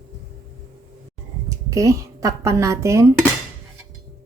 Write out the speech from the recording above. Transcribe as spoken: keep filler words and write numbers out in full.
Okay, takpan natin.